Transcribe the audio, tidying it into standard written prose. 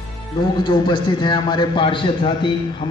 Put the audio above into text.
लोग जो उपस्थित हैं, हमारे पार्षद साथी, हम।